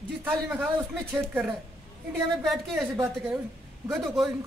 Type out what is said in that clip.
जिस थाली में खा रहा है उसमें छेद कर रहा है। इंडिया में बैठ के ऐसी बातें कर रहे हैं गधों को इनको।